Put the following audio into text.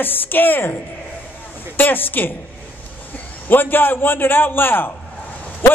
Scared. They're scared. One guy wondered out loud, what